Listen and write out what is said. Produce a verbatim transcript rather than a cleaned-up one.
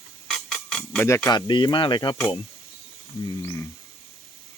บรรยากาศดีมากเลยครับผม อืม